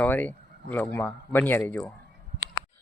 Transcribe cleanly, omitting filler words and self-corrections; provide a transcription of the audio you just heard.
સવારે બ્લોગમાં બન્યા રહેજો.